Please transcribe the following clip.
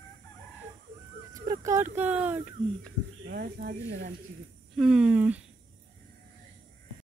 ಪೂರ ಕಾಡು ಕಾಡು ಉಂಟು.